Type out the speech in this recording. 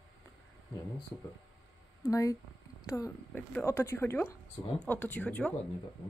Nie, no super. No i to jakby o to ci chodziło? Słucham? O to ci chodziło? Dokładnie tak. No.